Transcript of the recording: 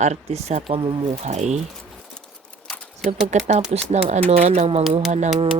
Arte sa pamumuhay. So pagkatapos ng manguha ng